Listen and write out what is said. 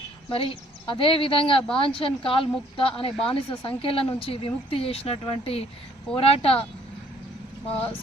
మరి అదేవిధంగా బాంచన్ కాల్ ముక్త అనే బానిస సంఖ్యల నుంచి విముక్తి చేసినటువంటి పోరాట.